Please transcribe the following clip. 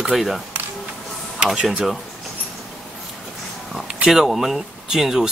可以的。好，选择。好，接着我们进入。